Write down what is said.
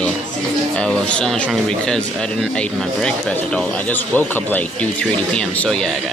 I was so much hungry because I didn't eat my breakfast at all. I just woke up like 2:30 p.m. So yeah, guys.